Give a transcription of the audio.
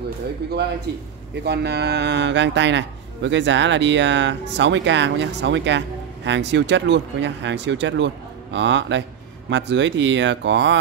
Gửi tới quý cô bác anh chị cái con găng tay này với cái giá là đi 60k các nhá, 60k, hàng siêu chất luôn các nhá, hàng siêu chất luôn. Đó, đây, mặt dưới thì có.